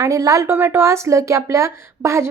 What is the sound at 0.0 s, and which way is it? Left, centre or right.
Speech, right.